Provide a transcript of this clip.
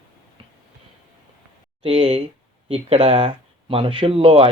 అయితే ఇక్కడ మనుషుల్లో.